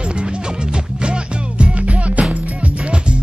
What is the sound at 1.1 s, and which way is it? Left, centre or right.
Music, right.